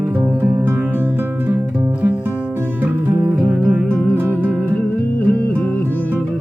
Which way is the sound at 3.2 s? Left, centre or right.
Right.